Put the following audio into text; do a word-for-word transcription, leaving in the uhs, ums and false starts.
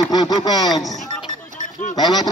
For two points. Time out.